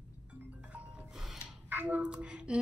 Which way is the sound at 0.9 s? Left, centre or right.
Centre.